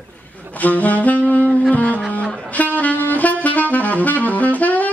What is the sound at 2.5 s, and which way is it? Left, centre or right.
Saxophone, left.